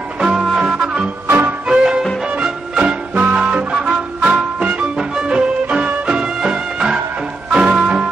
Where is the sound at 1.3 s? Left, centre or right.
Right.